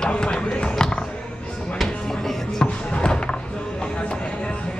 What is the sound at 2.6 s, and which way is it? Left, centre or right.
Music, left.